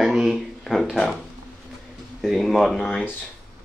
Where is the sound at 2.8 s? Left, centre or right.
Centre.